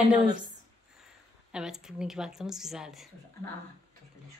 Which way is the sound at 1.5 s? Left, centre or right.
Centre.